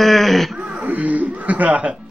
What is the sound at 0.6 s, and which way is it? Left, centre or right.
Music, right.